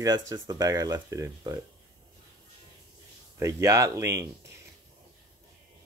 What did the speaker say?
That's just the bag I left it in, but the Yachtlink.